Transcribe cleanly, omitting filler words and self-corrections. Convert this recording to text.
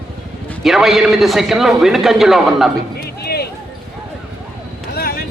28 సెకండ్లు వెనుకంజలో ఉన్నవి.